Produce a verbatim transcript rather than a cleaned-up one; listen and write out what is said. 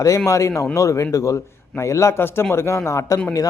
அதே மாதிரி நான் இன்னொரு வேண்டுகோள், நான் எல்லா கஸ்டமருக்கும் நான் அட்டன் பண்ணி தான்.